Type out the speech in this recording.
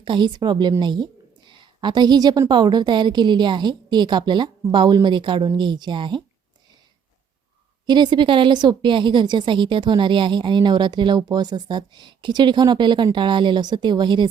काहीच प्रॉब्लेम नाही. आता ही जी आपण पावडर तयार केलेली आहे ती एक आपल्याला बाउलमध्ये काढून घ्यायची आहे. ही रेसिपी करायला सोपी आहे, घरच्या साहित्यात होणारी आहे आणि नवरात्रीला उपवास असतात, खिचडी खाऊन आपल्याला कंटाळा आलेला असतो तेव्हा ही.